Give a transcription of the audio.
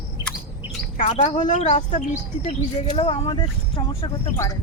কাদা হলেও রাস্তা বৃষ্টিতে ভিজে গেলেও আমাদের সমস্যা করতে পারে না।